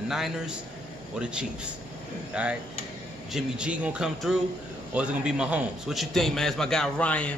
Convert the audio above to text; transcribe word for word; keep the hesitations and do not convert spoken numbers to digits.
Niners or the Chiefs? All right. Jimmy G gonna come through, or is it gonna be Mahomes? What you think, man? It's my guy Ryan.